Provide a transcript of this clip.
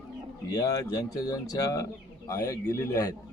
या ज्यांच्या ज्यांच्या आया गेलेल्या आहेत.